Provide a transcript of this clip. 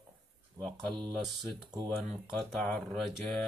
وقل الصدق وانقطع الرجاء.